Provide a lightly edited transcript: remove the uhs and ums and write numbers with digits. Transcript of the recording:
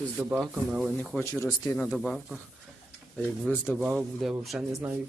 З добавками, але не хоче рости на добавках. А як без добавок буде, я взагалі не знаю.